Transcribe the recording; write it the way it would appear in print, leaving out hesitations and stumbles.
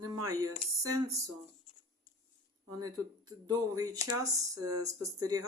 Немає сенсу. Вони тут довгий час спостерігають.